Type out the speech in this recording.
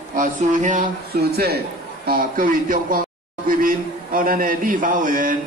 师兄师姐啊，各位长官贵宾，还有咱的立法委员。